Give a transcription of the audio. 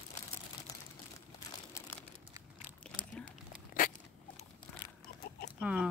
Kijken. Oh.